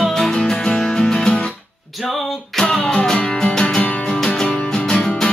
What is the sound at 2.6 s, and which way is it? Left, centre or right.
Music, centre.